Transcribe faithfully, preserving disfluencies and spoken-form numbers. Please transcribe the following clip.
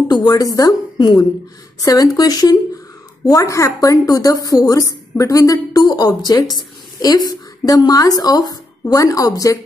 Towards the moon. Seventh question, what happened to the force between the two objects if the mass of one object?